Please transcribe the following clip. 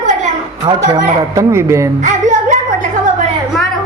આ છે અમારા તન્વીબેન. આ બ્લોગ લાગો એટલે ખબર પડે મારો.